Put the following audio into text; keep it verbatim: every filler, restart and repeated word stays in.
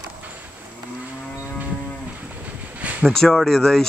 Majority of these